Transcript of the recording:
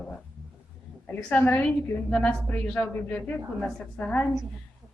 Олександр Олійников, він до нас приїжджав в бібліотеку на Саксагані.